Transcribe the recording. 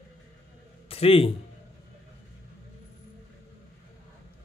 3।